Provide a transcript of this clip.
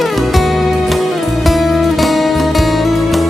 (no speech)